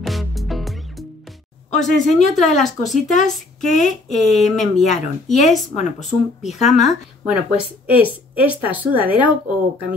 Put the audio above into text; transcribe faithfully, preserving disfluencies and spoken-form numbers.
Os enseño otra de las cositas que eh, me enviaron y es, bueno, pues un pijama. Bueno, pues es esta sudadera o, o camiseta.